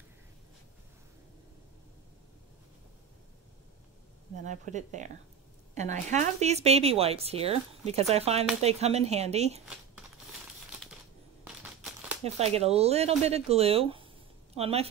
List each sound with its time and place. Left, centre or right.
4.5 s speech: centre
11.4 s a sound: centre
12.4 s a woman's voice: centre